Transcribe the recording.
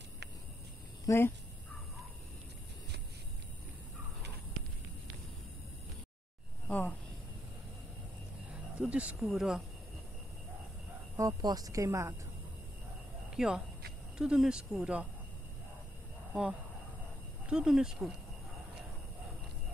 Né? Ó. Tudo escuro, ó. Ó o poste queimado. Aqui, ó. Tudo no escuro, ó. Ó. Tudo no escuro.